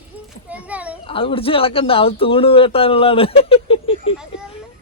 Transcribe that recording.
എന്താണ്? അത് പിടിച്ച് കിടക്കണ്ട, അത് തൂണ് വെട്ടാനുള്ളതാണ്. അത്.